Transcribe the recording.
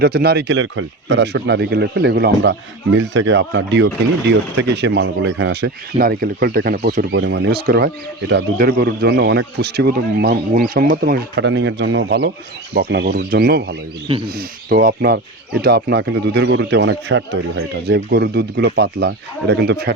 এটা হচ্ছে নারিকেলের খোল, প্যারাশুট নারিকেলের খোল। এগুলো আমরা মিল থেকে আপনার ডিও কিনি, ডিও থেকে সে মালগুলো এখানে আসে। নারিকেলের খোলটা এখানে প্রচুর পরিমাণ ইউজ করা হয়। এটা দুধের গরুর জন্য অনেক পুষ্টিগত গুণসম্মত এবং ফ্যাটানিংয়ের জন্য ভালো, বকনা গরুর জন্য ভালো এগুলো। তো আপনার এটা আপনার কিন্তু দুধের গরুতে অনেক ফ্যাট তৈরি হয়। এটা যে গরুর দুধগুলো পাতলা, এটা কিন্তু ফ্যাট।